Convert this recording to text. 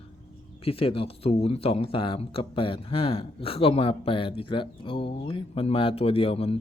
พิเศษออก023กับ85ก็มา8อีกแล้ว โอ้ยมันมาตัวเดียวมัน